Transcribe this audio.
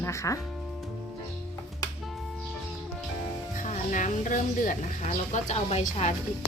นะคะ ค่ะน้ำเริ่มเดือดนะคะ เราก็จะเอาใบชาที่